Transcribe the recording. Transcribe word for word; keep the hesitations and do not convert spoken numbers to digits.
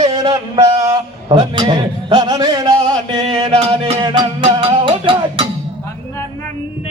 நன்னா தன்னே தனனே நானே நானே நன்னா. ஓகே. நன்னே.